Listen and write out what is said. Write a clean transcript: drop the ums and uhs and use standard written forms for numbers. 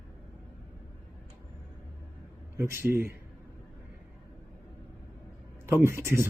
역시 턱 밑에서.